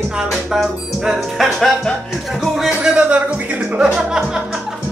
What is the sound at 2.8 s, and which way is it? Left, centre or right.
Speech, centre.